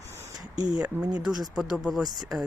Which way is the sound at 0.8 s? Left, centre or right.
Centre.